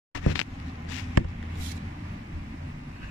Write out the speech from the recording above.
(no speech)